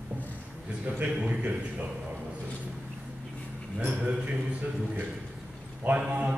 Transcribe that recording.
Իսկ այդտեղ գույք էլ չկա Արմասը։ Մեր վերջին հույսը դուք եք։ Պայմանական։